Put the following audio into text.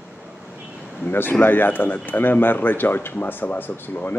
እነሱ ላይ ያጠነጠነ መረጃዎችን ማሰባሰብ ስለሆነ።